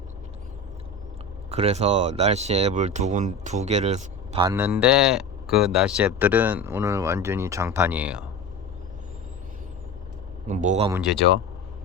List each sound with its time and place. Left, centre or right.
1.5 s speech: right
4.4 s speech: centre
10.4 s speech: right